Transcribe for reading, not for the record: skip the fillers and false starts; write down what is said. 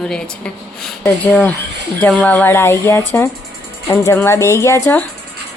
રહે છે. તો જો, જમવાવાળા આવી ગયા છે અને જમવા બેસી ગયા છો.